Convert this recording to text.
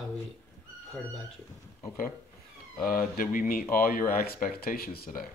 How we heard about you. Okay. Did we meet all your expectations today?